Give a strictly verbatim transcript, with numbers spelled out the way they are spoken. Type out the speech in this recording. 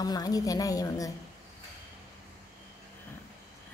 Nó như thế này nha mọi người.